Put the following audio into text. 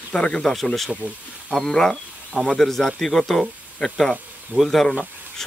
তারা কিন্তু আসলে সফল। আমরা আমাদের জাতিগত একটা ভুল ধারণা।